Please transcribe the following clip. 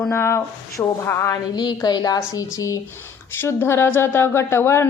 शोभा आणिली कैलासीची. शुद्ध रजत गटवर्ण.